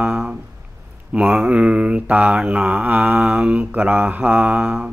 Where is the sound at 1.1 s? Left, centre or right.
Centre.